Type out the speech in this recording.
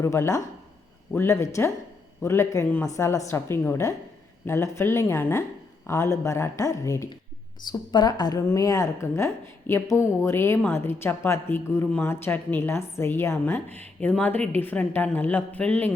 முறுவலாக உள்ளே வச்ச உருளைக்கிழங்கு மசாலா ஸ்டஃபிங்கோட நல்ல ஃபில்லிங்கான ஆலு பராட்டா ரெடி. சூப்பராக அருமையாக இருக்குங்க. எப்போவும் ஒரே மாதிரி சப்பாத்தி, குருமா, சட்னிலாம் செய்யாமல் இது மாதிரி டிஃப்ரெண்ட்டாக நல்லா ஃபில்லிங்.